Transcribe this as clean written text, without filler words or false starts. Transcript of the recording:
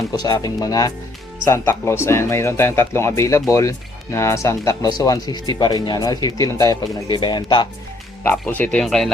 Ko sa aking mga Santa Claus. Ayan, mayroon tayong tatlong available na Santa Claus. So 150 pa rin yan. 150 lang tayo pag nagbebenta. Tapos ito yung kanilang